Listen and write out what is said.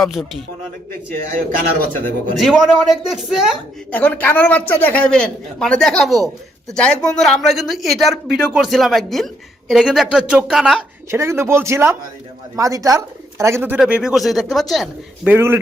জুটি। অনেক দেখছে, কানার বাচ্চা দেখো। জীবনে অনেক দেখছে, এখন কানার বাচ্চা দেখাইবেন, মানে দেখাবো। তো যাই হোক বন্ধুরা, আমরা কিন্তু এটার ভিডিও করছিলাম একদিন, এটা কিন্তু একটা চোখ কানা, সেটা কিন্তু বলছিলাম মাদিটার। এরা কিন্তু দুটো বেবি করছে, দেখতে পাচ্ছেন বেবিগুলো।